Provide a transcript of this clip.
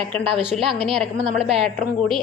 അരക്കേണ്ട ആവശ്യമില്ല. അങ്ങനെ അരക്കുമ്പോൾ നമ്മൾ ബാറ്ററും കൂടി